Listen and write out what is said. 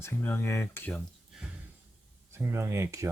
생명의 귀한.